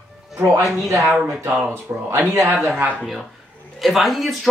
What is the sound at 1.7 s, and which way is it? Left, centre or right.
Speech, right.